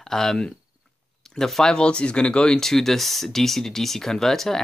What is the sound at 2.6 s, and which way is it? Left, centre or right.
Speech, centre.